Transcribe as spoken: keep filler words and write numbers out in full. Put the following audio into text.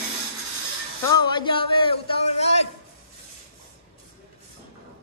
છ વાગ્યા, હવે ઉતાવળ રાખ.